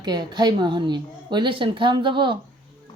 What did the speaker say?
কে Khaimah হনি ওই lesson খাম যাব।